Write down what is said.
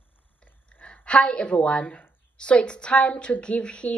Hi everyone. So it's time to give him.